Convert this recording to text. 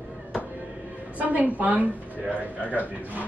Something fun. Yeah, I got these ones.